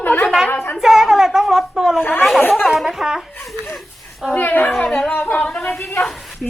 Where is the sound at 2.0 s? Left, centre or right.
Left.